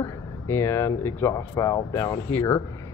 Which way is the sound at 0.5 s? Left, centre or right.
Centre.